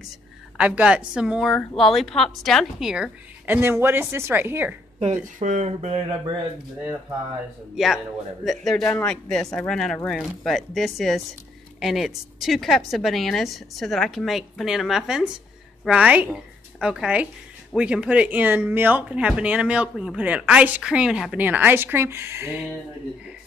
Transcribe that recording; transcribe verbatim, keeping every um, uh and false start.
I've got some more lollipops down here. And then what is this right here? That's for banana bread, banana pies, and Yep. banana whatever. They're done like this. I run out of room, but this is, and it's two cups of bananas so that I can make banana muffins, right? Yeah. Okay. We can put it in milk and have banana milk. We can put it in ice cream and have banana ice cream. And I did this.